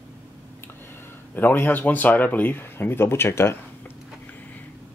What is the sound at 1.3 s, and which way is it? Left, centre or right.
Speech, left.